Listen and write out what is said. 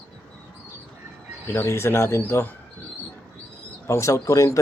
Pinarisa natin to. Pang South Korean to.